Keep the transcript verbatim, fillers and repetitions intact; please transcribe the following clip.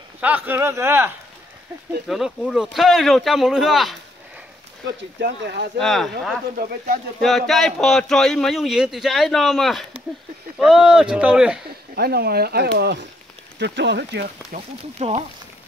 Sao cửa nó kìa? Rồi nó cú rồi thế rồi cha một lứa. Có chỉ chán cái hà xe, nó có tuân rồi phải chán cho. Giờ trái bò trọi mà dùng gì thì sẽ ai nó mà. Ơ, chỉ tao đi. Ai nó mà ai ờ, cho cho hết chưa, cho cũng tốt cho.